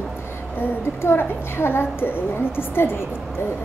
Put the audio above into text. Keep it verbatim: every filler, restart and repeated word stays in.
دكتورة، أي الحالات يعني تستدعي؟